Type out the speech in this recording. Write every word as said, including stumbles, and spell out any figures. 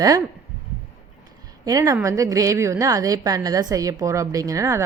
ஏன்னா நம்ம வந்து கிரேவி வந்து அதே பேனில் தான் செய்ய போகிறோம் அப்படிங்கிறனால அதை.